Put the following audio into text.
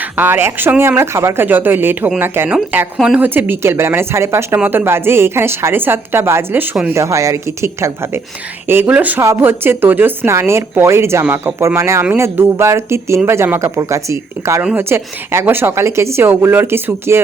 আর একসঙ্গে আমরা খাবার খাই যতই লেট হোক না কেন। এখন হচ্ছে বিকেলবেলা, মানে 5:30 মতন বাজে, এখানে 7:30 বাজলে সন্ধে হয় আর কি ঠিকঠাকভাবে। এগুলো সব হচ্ছে তোজো স্নানের পরের জামা কাপড়, মানে আমি না দুবার কি তিনবার জামা কাপড় কাচি, কারণ হচ্ছে একবার সকালে কেচেছি, ওগুলো আর কি শুকিয়ে।